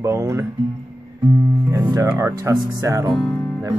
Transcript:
Bone and our Tusq saddle that